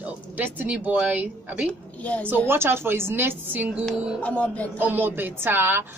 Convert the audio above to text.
Destiny Boy, abi? Yeah. So watch out for his next single, Omo Beta. Omo Beta.